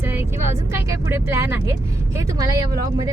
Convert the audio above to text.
आहे किंवा अजून काय काय पुढे प्लॅन आहे, हे तुम्हाला या व्लॉगमध्ये.